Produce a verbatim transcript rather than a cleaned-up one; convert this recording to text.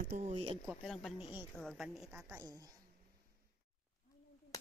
Itoy, agkwa pa lang baniit. O, agbaniit ata eh.